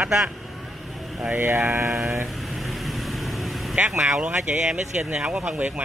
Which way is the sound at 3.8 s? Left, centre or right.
Centre.